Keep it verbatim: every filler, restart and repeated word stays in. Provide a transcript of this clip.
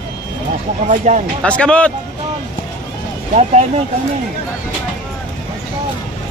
Taas na kamay dyan. Taas kamot! Yan, timing, timing.